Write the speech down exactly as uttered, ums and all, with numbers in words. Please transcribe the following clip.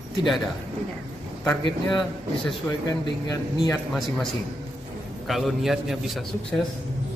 Tidak ada. Tidak. Targetnya disesuaikan dengan niat masing-masing. Kalau niatnya bisa sukses,